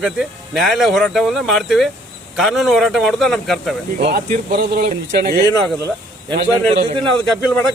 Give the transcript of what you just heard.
ನ್ಯಾಯಾಲಯ ಹೋರಾಟವನ್ನು ಮಾಡ್ತೀವಿ. ಕಾನೂನು ಹೋರಾಟ ಮಾಡೋದು ನಮ್ಮ ಕರ್ತವ್ಯ. ಈಗ ಆ ತೀರ್ಪು ಬರೋದ್ರೊಳಗೆ ವಿಚಾರಣೆ ಏನೂ ಆಗೋದಿಲ್ಲ. ಎನ್ಕ್ವೈರಿ ನಡೀತೈತಿ, ನಾವು ಅದಕ್ಕೆ ಅಪೀಲ್ ಮಾಡಕ್ಕೆ.